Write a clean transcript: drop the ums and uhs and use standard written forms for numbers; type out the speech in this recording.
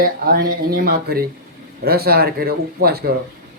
આ એણે એનિમા કરી, રસ આહાર કર્યો, ઉપવાસ કર્યો.